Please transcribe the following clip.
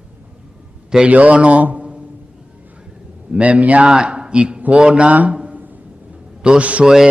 Τελειώνω με μια εικόνα τόσο.